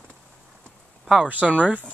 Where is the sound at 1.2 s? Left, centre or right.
Right.